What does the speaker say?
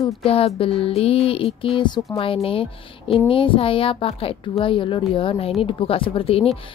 Sudah beli iki sukma ini saya pakai dua ya lur ya. Nah, ini dibuka seperti ini.